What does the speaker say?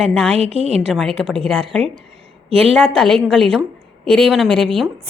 நாயகி என்றும் அழைக்கப்படுகிறார்கள். எல்லா தலங்களிலும் இறைவனும் இறைவியும்.